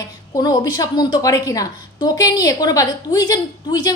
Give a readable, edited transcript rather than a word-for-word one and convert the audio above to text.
কোনো অভিশাপ মন্ত করে কিনা, তোকে নিয়ে কোনো বাজে, তুই যে।